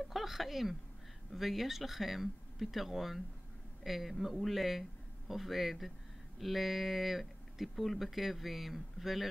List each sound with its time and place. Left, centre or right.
0.0 s speech: centre